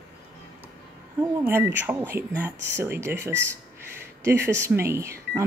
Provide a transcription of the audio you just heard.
Oh, I'm having trouble hitting that silly doofus. Doofus me.